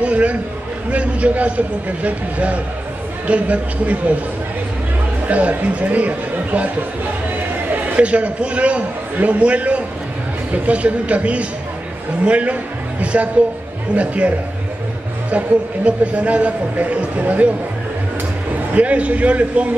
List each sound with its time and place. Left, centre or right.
0.0 s a man's voice: right
5.2 s speech: right
7.7 s a man's voice: right
15.3 s a man's voice: right
18.8 s a man's voice: right